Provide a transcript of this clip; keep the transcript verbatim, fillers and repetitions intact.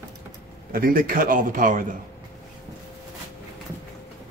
I think they cut all the power though.